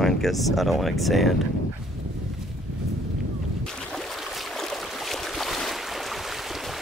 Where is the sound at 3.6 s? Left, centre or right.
Centre.